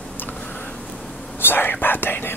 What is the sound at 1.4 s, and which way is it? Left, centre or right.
Whispering, left.